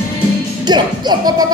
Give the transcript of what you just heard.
Get up, up, up, up.